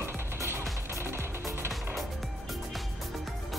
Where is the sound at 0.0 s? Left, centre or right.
Right.